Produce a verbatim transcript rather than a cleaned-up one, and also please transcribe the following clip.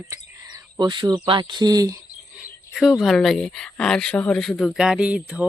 পশু পাখি খুব ভালো লাগে। আর শহরে শুধু গাড়ি ধ।